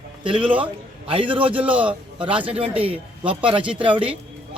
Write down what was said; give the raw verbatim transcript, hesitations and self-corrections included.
తెలుగులో ఐదు రోజుల్లో రాసినటువంటి గొప్ప రచయిత్రి ఆవిడ.